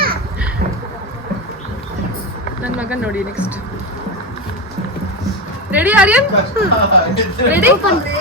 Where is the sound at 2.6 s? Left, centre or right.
Centre.